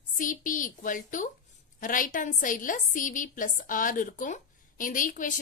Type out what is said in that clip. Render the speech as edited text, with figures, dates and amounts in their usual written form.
Cp equal to right hand சைட்ல CV plus R இருக்கும். இந்த ஈக்குவேஷன்.